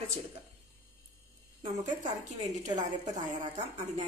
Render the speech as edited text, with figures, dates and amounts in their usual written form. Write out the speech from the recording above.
അരച്ചെടുക്കാം. നമുക്ക് കറിക്ക് വേണ്ടിയിട്ടുള്ള അരപ്പ് തയ്യാറാക്കാം. അതിനായി